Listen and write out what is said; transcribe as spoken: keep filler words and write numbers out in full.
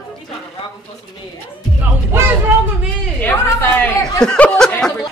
You trying to rob him for some meds. What is wrong with me? Everything. Everything.